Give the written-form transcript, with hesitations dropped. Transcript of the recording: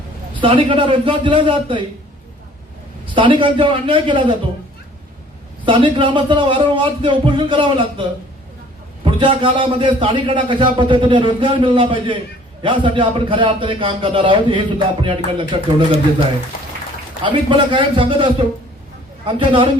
स्थानिकांना रोजगार दिला जात नाही, स्थानिकांच्यावर अन्याय केला जातो, स्थानिक ग्रामस्थांना वारंवार तिथे उपोषण करावं लागतं. पुढच्या काळामध्ये स्थानिकांना कशा पद्धतीने रोजगार मिळाला पाहिजे यासाठी आपण खऱ्या अर्थाने काम करणार आहोत, हे सुद्धा आपण या ठिकाणी लक्षात ठेवणं गरजेचं आहे. आम्ही मला कायम सांगत असतो, आमच्या नारंगी.